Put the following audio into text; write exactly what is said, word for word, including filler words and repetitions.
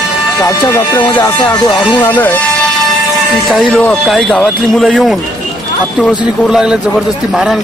कालच्या जत्रेमध्ये असं आढ आढळून आलं की काही लोक, काही गावातली मुलं येऊन हप्ते वसुली करू लागले, जबरदस्ती मारहाण.